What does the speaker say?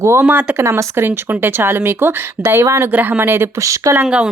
గోమాతకు నమస్కరించుకుంటే చాలు, మీకు దైవానుగ్రహం అనేది పుష్కలంగా.